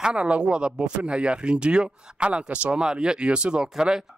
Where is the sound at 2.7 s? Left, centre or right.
Right.